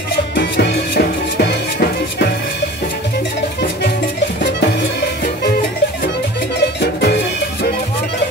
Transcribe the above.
(no speech)